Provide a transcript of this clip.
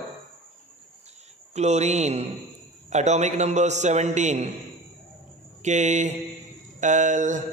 Chlorine, atomic number 17, K L.